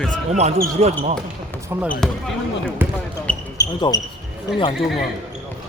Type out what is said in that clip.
너무 안 좋으면 무리하지 마. 3날인데. 뛰는 건 아니, 그러니까 손이 안 좋으면.